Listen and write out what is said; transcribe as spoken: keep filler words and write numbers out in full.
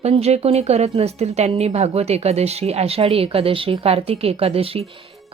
पण जे कोणी करत नसतील त्यांनी भागवत एकादशी, आषाढी एकादशी, कार्तिक एकादशी.